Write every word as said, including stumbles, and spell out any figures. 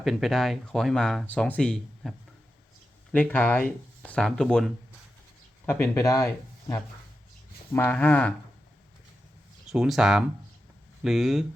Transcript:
เป็นไปได้ขอให้มา สองสี่นะครับ เลขท้าย สาม ตัวบน ถ้าเป็นไปได้นะครับ มา ห้า ศูนย์ สาม หรือ